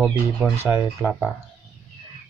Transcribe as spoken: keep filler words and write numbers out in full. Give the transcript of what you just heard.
Hobi bonsai kelapa.